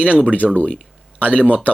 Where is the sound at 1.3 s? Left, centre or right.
Right.